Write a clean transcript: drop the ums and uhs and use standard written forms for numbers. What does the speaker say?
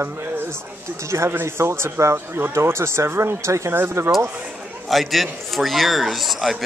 Did you have any thoughts about your daughter Sevren taking over the role? I did for years.